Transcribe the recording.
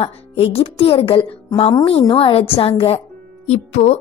எகிப்தியர்கள் மம்மின்னு அழைச்சாங்க. இப்போ